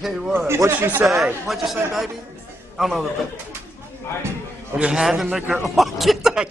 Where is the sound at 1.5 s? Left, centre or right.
Centre.